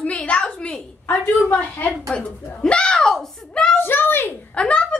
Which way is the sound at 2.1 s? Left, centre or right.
Centre.